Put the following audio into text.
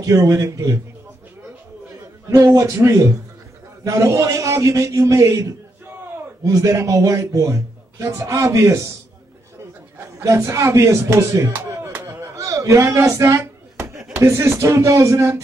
Care when him play. Know what's real. Now, the only argument you made was that I'm a white boy. That's obvious. That's obvious, pussy. You understand? This is 2010.